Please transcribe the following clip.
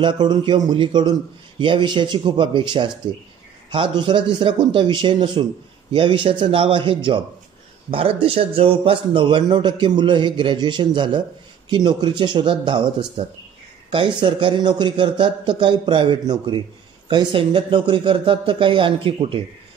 मुलाकडून किंवा मुलीकडून या विषयाची खूप अपेक्षा असते. हा दुसरा तिसरा कोणता विषय नसून या विषयाचं नाव आहे जॉब. भारत देशात जवळपास 99% मुलं हे ग्रॅज्युएशन झालं की नोकरीच्या शोधात धावत असतात. काही सरकारी नोकरी करतात तर काही प्रायव्हेट नोकरी, काही सैन्यात नोकरी करतात तर काही आणखी कुठे.